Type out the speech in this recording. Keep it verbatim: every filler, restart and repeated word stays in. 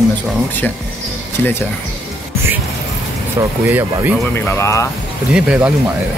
မယ်ဆိုတော့တစ်ချက်ကြည့်လိုက်ကြအောင်ဆိုတော့ကိုရဲရောက်ပါပြီ ဟုတ်ကဲ့မင်္ဂလာပါ။ ဒီနေ့ဘယ်သွားလှူမှာလဲ။